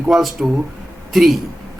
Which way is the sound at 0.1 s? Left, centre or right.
Centre.